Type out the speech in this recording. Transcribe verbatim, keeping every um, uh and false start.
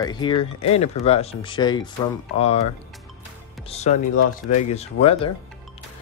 Right here, and it provides some shade from our sunny Las Vegas weather.